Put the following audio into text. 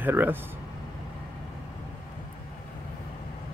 Headrest.